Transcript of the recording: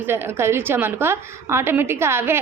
కదిలించామనుకో ఆటోమేటిక్గా అవే.